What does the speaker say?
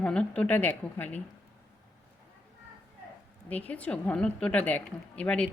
ঘনত্বটা দেখো খালি, দেখেছো ঘনত্বটা দেখো। এবার।